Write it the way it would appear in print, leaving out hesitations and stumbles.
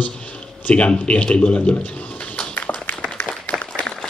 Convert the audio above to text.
Cigány értékből lendület.